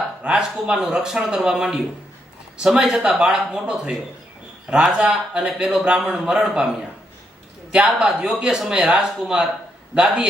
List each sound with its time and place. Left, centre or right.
0.2 s a man's voice: right
0.6 s speech: centre